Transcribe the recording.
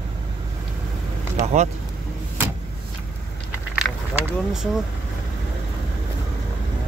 Rahmat. Orqadan ko'rinishi bu.